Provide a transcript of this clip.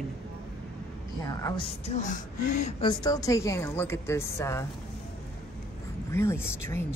Yeah, I was still taking a look at this really strange.